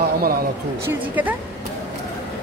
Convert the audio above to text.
قمر على طول. شيل دي كده.